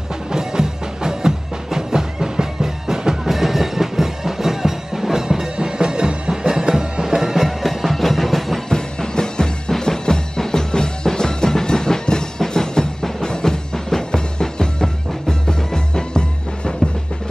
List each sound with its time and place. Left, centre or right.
0.3 s music: right
5.7 s music: right
7.3 s music: centre
8.6 s music: left